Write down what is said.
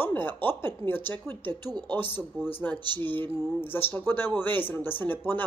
Opet mi očekujte tu osobu, znači, za šta god je ovo vezano, da se ne ponavljam.